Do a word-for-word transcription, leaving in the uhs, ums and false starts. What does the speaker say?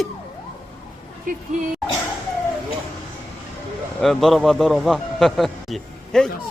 어, 놀아봐, 놀아봐. Hey.